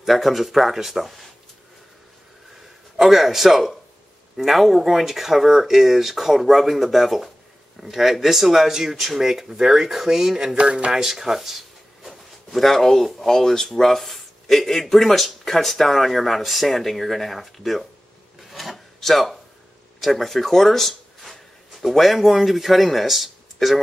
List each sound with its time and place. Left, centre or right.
0.0 s speech: centre
3.0 s speech: centre
10.6 s speech: right
10.9 s a sound: centre
12.5 s speech: centre
18.5 s filing: centre
20.0 s speech: centre